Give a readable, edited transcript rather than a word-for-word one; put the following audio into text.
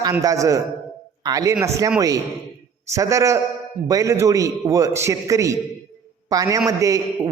अंदाज आले नसल्यामुळे सदर बैलजोडी व शेतकरी पाण्यामध्ये.